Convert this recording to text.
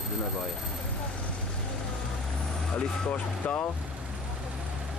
De Nagoya. Ali fica o hospital.